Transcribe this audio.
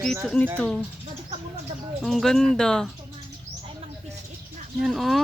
Dito nito. Ang ganda. Yan oh.